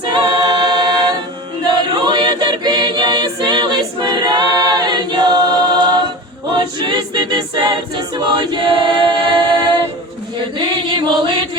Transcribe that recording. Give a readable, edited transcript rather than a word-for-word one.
Дарує терпіння і сили смирення, очистити серце своє, в єдиній молитві.